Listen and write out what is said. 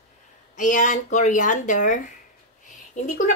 Ayan, coriander. Hindi ko na